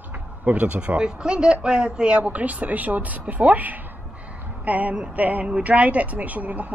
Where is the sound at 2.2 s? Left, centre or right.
Right.